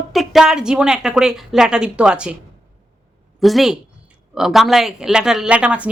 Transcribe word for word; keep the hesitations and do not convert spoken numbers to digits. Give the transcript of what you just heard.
প্রত্যেকটার জীবনে একটা করে ল্যাটাদীপ্ত আছে, বুঝলি? গামলায় ল্যাটা ল্যাটা মাছ।